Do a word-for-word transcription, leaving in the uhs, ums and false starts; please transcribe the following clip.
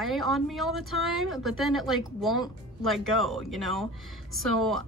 On me all the time, but then it like won't let go, you know? So